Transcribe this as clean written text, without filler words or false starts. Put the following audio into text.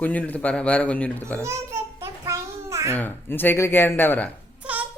കുഞ്ഞിന്റെ അടുത്ത് പറ, വേറെ കുഞ്ഞിന്റെ അടുത്ത് പറ. ആ, ഇനി സൈക്കിളിൽ കയറണ്ട പറ.